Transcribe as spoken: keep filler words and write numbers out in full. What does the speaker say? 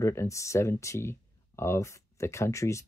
Hundred and seventy of the country's